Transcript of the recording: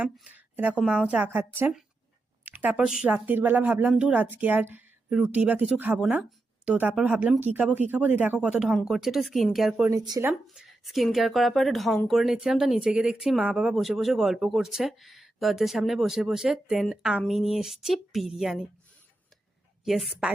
দেখো মাও চা খাচ্ছে। তারপর রাত্রির বেলা ভাবলাম দূর আজকে আর রুটি বা কিছু খাবো না। তো তারপর ভাবলাম কী খাবো কী খাবো, দিয়ে দেখো কত ঢং করছে। একটু স্কিন কেয়ার করে নিচ্ছিলাম। স্কিন কেয়ার করার পর একটু ঢং করে নিচ্ছিলাম। তো নিচে গিয়ে দেখছি মা বাবা বসে বসে গল্প করছে দরজার সামনে বসে বসে। দেন আমি নিয়ে এসেছি বিরিয়ানি। ইয়েস।